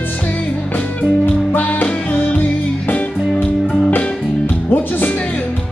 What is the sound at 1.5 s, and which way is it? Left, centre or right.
Music, left.